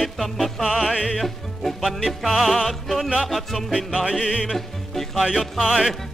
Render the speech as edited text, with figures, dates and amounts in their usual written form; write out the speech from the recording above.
החי, ובנפקח לא נעצום עיניים, כי חיות חי.